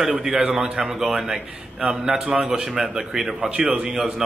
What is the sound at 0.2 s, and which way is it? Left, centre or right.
A man's voice, centre.